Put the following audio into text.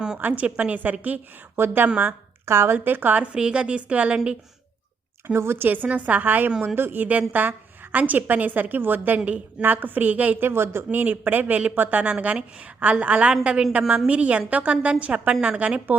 అని చెప్పనేసరికి, వద్దమ్మా, కావాలితే కారు ఫ్రీగా తీసుకువెళ్ళండి, నువ్వు చేసిన సహాయం ముందు ఇదెంత అని చెప్పనేసరికి, వద్దండి నాకు ఫ్రీగా అయితే వద్దు, నేను ఇప్పుడే వెళ్ళిపోతాను అనగానే, అలా అంటావేంటమ్మా, మీరు ఎంతో కొంత అని చెప్పండి అనగానే,